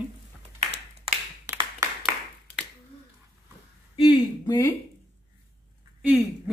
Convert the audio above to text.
Ìgbín. Ìgbín.